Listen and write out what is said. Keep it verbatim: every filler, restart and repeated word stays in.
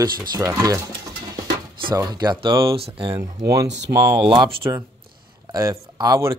Delicious right here. So I got those and one small lobster. If I would have